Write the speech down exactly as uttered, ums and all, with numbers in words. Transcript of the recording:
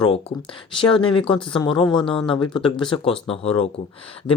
Року. Ще одне віконце замуровано на випадок високосного року.